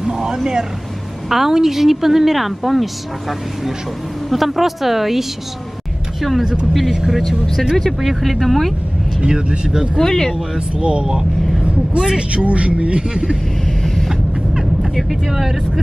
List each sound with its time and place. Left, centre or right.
0.0 s a sound: right
1.3 s a woman's voice: centre
6.4 s speech: right
6.7 s a woman's voice: centre
8.0 s a woman's voice: centre
9.2 s speech: right
9.9 s speech: centre
10.8 s speech: right
11.6 s vehicle: right
12.1 s speech: right
14.0 s vehicle: centre
15.0 s a woman's voice: centre